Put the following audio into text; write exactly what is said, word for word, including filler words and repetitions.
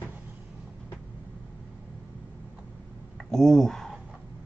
Ooh.